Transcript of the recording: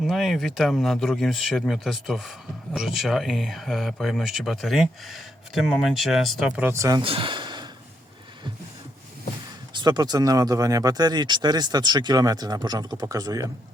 No i witam na drugim z 7 testów życia i pojemności baterii. W tym momencie 100% naładowania baterii, 403 km na początku pokazuje.